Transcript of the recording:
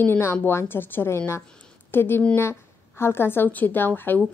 Amba waan jarjaraynaa. Kadibna halkaan saa ujeedaan waxay.